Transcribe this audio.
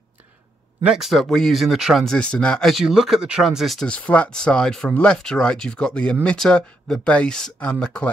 Next up, we're using the transistor. Now, as you look at the transistor's flat side from left to right, you've got the emitter, the base, and the collector.